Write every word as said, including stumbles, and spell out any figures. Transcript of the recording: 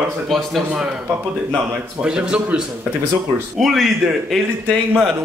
Você Posso ter uma... Pra poder. Não, não é Xbox. Vai ter que fazer o curso. Vai ter que fazer o curso. O líder, ele tem, mano,